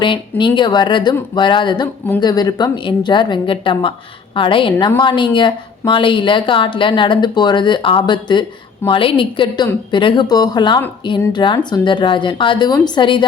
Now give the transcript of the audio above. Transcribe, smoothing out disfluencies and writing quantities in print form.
நீங்க வர்றதும் வராததும் உங்க விருப்பம் என்றார் வெங்கட்டம்மா. அட என்னம்மா நீங்க, மலையில காட்டில் நடந்து போறது ஆபத்து. மழை நிக்கட்டும், பிறகு போகலாம் என்றான் சுந்தர்ராஜன். அதுவும் சரிதான்.